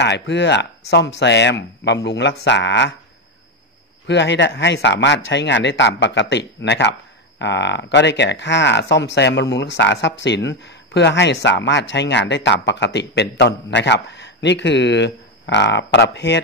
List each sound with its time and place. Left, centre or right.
0.0 s speech: left
4.1 s speech: left